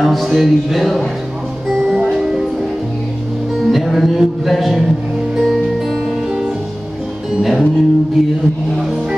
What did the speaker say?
House that he built never knew pleasure, never knew guilt.